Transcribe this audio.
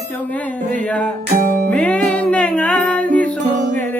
ကြုံခဲ့ရမင်းနဲ့ငါစီဆိုခဲ့။